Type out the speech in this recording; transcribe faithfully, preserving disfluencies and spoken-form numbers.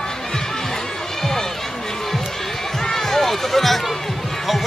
哦，这边来。好。